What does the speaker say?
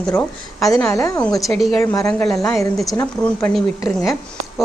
வந்துடும். அதனால் உங்கள் செடிகள் மரங்கள் எல்லாம் இருந்துச்சுன்னா ப்ரூன் பண்ணி விட்டுருங்க.